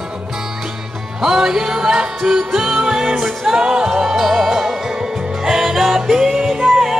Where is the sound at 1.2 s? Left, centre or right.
Centre.